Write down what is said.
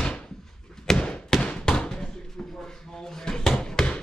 Master who works home, master.